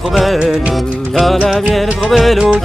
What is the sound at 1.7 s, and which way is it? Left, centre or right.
Music, centre.